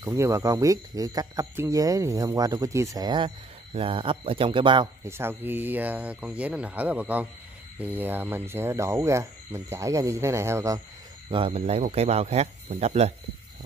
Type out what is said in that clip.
Cũng như bà con biết thì cách ấp trứng dế thì hôm qua tôi có chia sẻ là ấp ở trong cái bao, thì sau khi con dế nó nở rồi bà con thì mình sẽ đổ ra, mình chải ra như thế này ha bà con. Rồi mình lấy một cái bao khác mình đắp lên.